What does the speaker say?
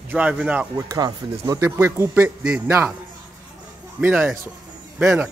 Driving out with confidence. No te preocupes de nada. Mira eso. Ven.